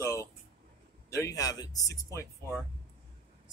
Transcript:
So there you have it, 6.4.